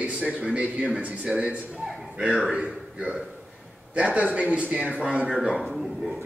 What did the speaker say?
Day 6, when he made humans, he said it's very good. That doesn't mean we stand in front of the mirror going,